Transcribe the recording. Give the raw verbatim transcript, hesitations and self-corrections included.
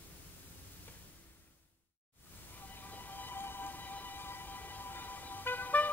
(no speech)